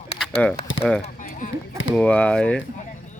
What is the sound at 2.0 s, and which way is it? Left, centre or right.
Speech, centre.